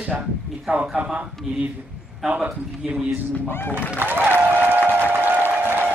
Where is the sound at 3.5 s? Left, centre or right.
Left.